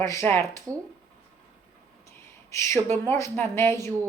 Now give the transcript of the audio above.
Жертву, щоб можна нею.